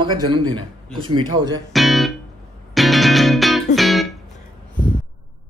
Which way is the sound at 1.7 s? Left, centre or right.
Centre.